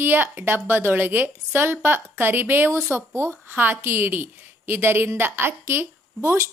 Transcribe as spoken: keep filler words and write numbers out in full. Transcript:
ಡಬ್ಬದೊಳಗೆ ಸ್ವಲ್ಪ ಕರಿಬೇವು ಸೊಪ್ಪು ಹಾಕಿ ಇಡಿ. ಇದರಿಂದ ಅಕ್ಕಿ ಬೂಸ್ಟ್.